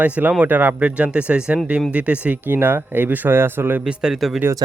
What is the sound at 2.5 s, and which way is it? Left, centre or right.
Speech, right.